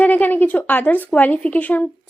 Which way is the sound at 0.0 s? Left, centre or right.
Left.